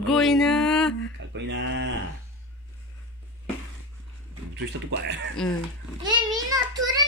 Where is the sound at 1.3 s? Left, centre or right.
Right.